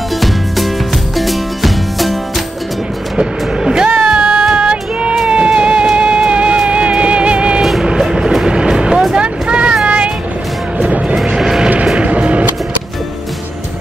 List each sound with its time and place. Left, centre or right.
1.1 s music: centre
3.2 s music: centre
7.8 s vehicle: centre
9.8 s music: right
10.8 s vehicle: right
11.1 s vehicle: centre
11.8 s music: centre
12.1 s music: right